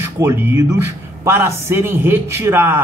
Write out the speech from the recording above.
Escolhidos para serem retirados.